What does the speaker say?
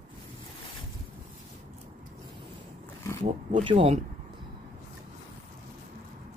What do you want?